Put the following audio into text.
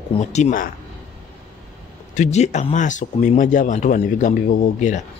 Ku mutima. Tujje amaaso ku mimwa gy'abantu bano, ebigambo bye boogera.